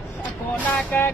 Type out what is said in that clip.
कोना के।